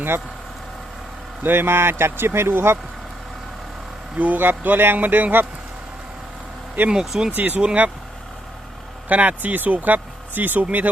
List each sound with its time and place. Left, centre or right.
1.5 s speech: right
4.2 s speech: right
6.9 s speech: centre
7.3 s speech: right
9.0 s speech: right